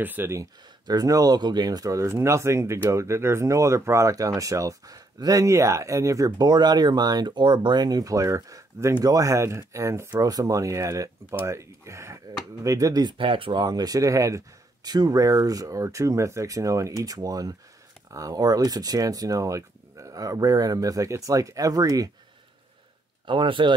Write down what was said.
City, there's no local game store, there's nothing to go, there's no other product on the shelf, then yeah, and if you're bored out of your mind or a brand new player, then go ahead and throw some money at it. But they did these packs wrong. They should have had two rares or two mythics, you know, in each one, or at least a chance, you know, like a rare and a mythic. It's like every, I want to say like